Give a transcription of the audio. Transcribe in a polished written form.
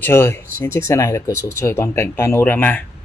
Trời trên chiếc xe này là cửa sổ trời toàn cảnh panorama.